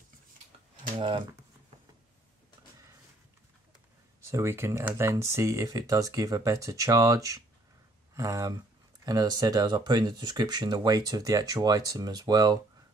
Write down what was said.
So we can then see if it does give a better charge. And as I said, as I put in the description, the weight of the actual item as well.